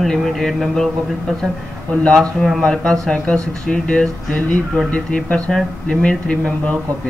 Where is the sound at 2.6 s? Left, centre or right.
Centre.